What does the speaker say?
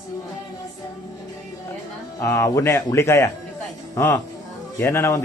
ಅವನ್ನೇ ಹುಳ್ಳಿಕಾಯ. ಹಾಂ, ಏನಾನ ಒಂದು.